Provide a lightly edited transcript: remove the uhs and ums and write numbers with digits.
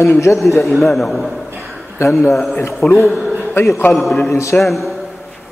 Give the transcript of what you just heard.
أن يجدد إيمانه، لأن القلوب، أي قلب للإنسان.